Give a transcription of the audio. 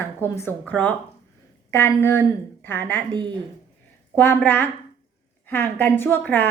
สังคมสงเคราะห์ การเงินฐานะดี ความรัก ห่างกันชั่วคราว